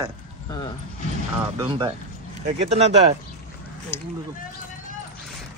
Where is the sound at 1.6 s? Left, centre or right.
Centre.